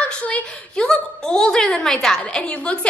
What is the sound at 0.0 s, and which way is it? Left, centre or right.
A woman's voice, left.